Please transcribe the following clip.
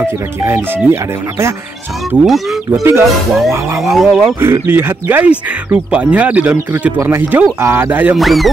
Kira-kira yang di sini ada hewan apa ya? 1, 2, 3. Wow, wow, wow, wow, wow, wow. Lihat guys, rupanya di dalam kerucut warna hijau ada ayam rembo.